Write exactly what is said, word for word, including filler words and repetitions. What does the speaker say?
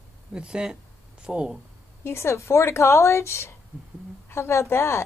We sent four. You sent four to college? Mm-hmm. How about that?